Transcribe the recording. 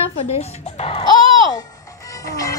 For this. Oh!